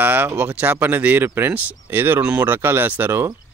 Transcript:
ఒక చేప అనేది వేయరు ఫ్రెండ్స్, ఏదో 2-3 రకాలు వేస్తారు.